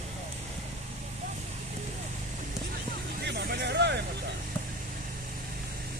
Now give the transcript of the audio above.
Діма, ми не граємо так.